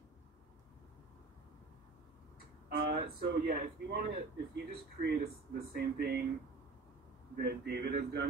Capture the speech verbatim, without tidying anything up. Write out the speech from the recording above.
Uh, so yeah, if you wanna, if you just create a, the same thing that David has done.